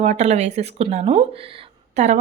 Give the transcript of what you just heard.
వాటర్లో వేసేసుకున్నాను. తర్వాత.